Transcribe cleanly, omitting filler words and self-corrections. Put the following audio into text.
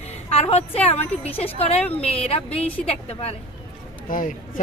আর হচ্ছে আমাকে বিশেষ করে মেয়েরা বেশি দেখতে পারে। তাই?